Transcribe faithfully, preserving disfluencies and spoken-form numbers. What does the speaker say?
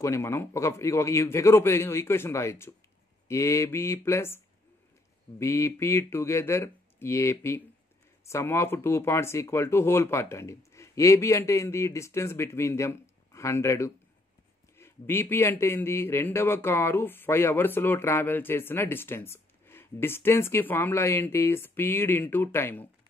మనం ఒక ఒక ఈ ఫిగర్ ఉపయోగించి ఈక్వేషన్ రాయొచ్చు. A B plus B P together A P, sum of two parts equal to whole part అండి. ఏబి అంటే ఏంది? Distance between them hundred. B P అంటే ఏంది? రెండవ కారు ఫైవ్ అవర్స్లో ట్రావెల్ చేసిన డిస్టెన్స్. డిస్టెన్స్కి ఫార్ములా ఏంటి? Speed into time.